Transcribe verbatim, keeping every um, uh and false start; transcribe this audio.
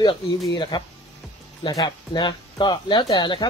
ลือก อี วี ล่ะครับ นะครับนะก็แล้วแต่นะครับ